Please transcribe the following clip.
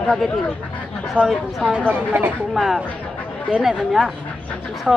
ထားခဲ့တယ်လေ။ ဆောင်းရင် သူဆောင်းရင်တော့ ဒီမှာနေကိုမှ တတ်နိုင်သမျှ စုဆော